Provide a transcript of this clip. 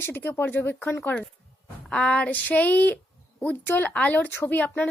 সেটিকে পর্যবেক্ষণ করেন। আর সেই উজ্জ্বল আলোর ছবি আপনারা।